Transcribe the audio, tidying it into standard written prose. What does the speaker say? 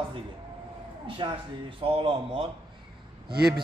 Ishonchli, sog'lom mol. Yeb.